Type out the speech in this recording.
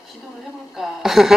시도를 해볼까.